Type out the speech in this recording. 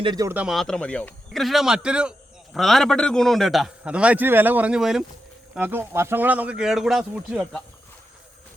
അടിച്ച് കൊടുത്താൽ മാത്രം മതിയാവും. കൃഷിയുടെ മറ്റൊരു പ്രധാനപ്പെട്ട ഒരു ഗുണമുണ്ട് കേട്ടാ. അഥവാ ഇച്ചിരി വില കുറഞ്ഞു പോയാലും നമുക്ക് വർഷങ്ങളെ നമുക്ക് കേടുകൂടാ സൂക്ഷിച്ച് വെക്കാം.